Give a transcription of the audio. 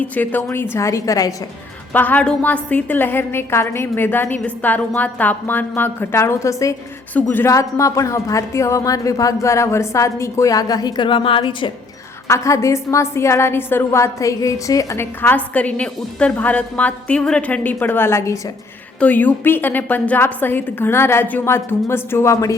ચેતવણી જારી કરાઈ છે. પહાડોમાં શીતલહેરને કારણે મેદાની વિસ્તારોમાં તાપમાનમાં ઘટાડો થશે. શું ગુજરાતમાં પણ ભારતીય હવામાન વિભાગ દ્વારા વરસાદની કોઈ આગાહી કરવામાં આવી છે? આખા દેશમાં શિયાળાની શરૂઆત થઈ ગઈ છે અને ખાસ કરીને ઉત્તર ભારતમાં તીવ્ર ઠંડી પડવા લાગી છે, તો યુપી અને પંજાબ સહિત ઘણા રાજ્યોમાં ધુમ્મસ જોવા મળી.